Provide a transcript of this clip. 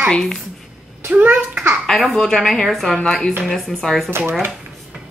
Please. To my cup. I don't blow dry my hair, so I'm not using this. I'm sorry, Sephora.